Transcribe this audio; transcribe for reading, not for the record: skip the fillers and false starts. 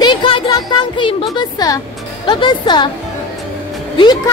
Dev kaydıraktan kayın babası. Babası. Büyük.